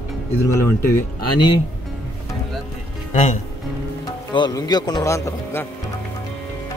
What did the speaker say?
ಇದ್ರ ಮೇಲೆ ಹೊಂಟೇವಿ. ಆನಿ ಲುಂಗಿ ಹಾಕೊಂಡು ನೋಡ ಅಂತ.